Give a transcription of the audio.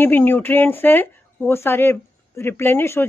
भी न्यूट्रिएंट्स हैं वो सारे रिप्लेनिश हो।